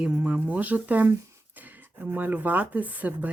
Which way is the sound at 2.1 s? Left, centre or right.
Right.